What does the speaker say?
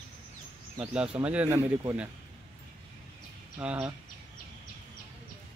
मतलब समझ रहे ना मेरी कौन है। हाँ हाँ।